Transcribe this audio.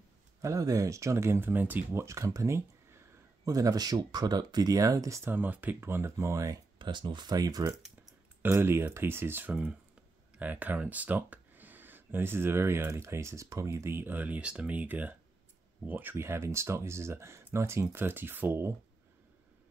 Hello there, it's John again from Antique Watch Company with another short product video. This time I've picked one of my personal favourite earlier pieces from our current stock. Now this is a very early piece. It's probably the earliest Omega watch we have in stock. This is a 1934.